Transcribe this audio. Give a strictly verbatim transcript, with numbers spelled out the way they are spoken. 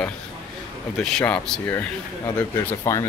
Of the shops here. Oh, look, there's a pharmacy.